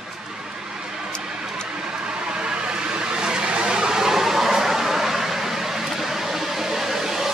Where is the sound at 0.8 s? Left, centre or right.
Right.